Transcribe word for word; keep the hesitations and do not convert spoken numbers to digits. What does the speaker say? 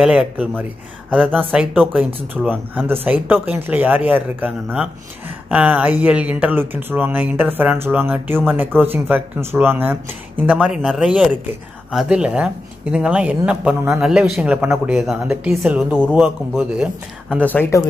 வேலையாட்கள் மாதிரி. அதை தான் சைட்டோகைன்ஸ்னு சொல்லுவாங்க. அந்த சைட்டோகைன்ஸில் யார் யார் இருக்காங்கன்னா ஐஎல் இன்டர்லூக்கின்னு சொல்லுவாங்க, இன்டர்ஃபெரான்னு சொல்லுவாங்க, டியூமர் நெக்ரோசிங் ஃபேக்டர்னு சொல்லுவாங்க. இந்த மாதிரி நிறைய இருக்குது. அதில் இதுங்கெல்லாம் என்ன பண்ணுன்னா நல்ல விஷயங்களை பண்ணக்கூடியது தான். அந்த டீசல் வந்து உருவாக்கும் போது அந்த சைட்டோகைன்.